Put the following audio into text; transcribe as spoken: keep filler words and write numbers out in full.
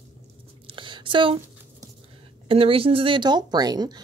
So in the regions of the adult brain,